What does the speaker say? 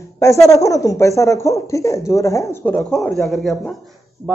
पैसा रखो ना तुम, पैसा रखो, ठीक है, जो रहा है उसको रखो और जा करके अपना।